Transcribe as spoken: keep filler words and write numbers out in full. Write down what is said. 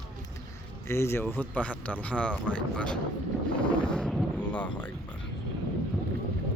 এই যে উহুদ পাহাড়টা, আল্লাহু আকবার, আল্লাহু আকবার।